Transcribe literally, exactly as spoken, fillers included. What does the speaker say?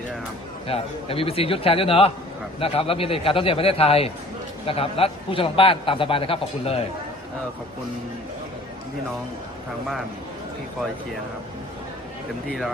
ด้วยนะครับ ครับแต่ บี บี ซี ยุทธแคร์ด้วยเนาะ ครับ นะครับแล้วมีรายการท่องเที่ยวประเทศไทยนะครับและผู้ชมทางบ้านตามสบายเลยครับขอบคุณเลย เออขอบคุณพี่น้องทางบ้านที่คอยเชียร์นะครับ เต็มที่แล้ว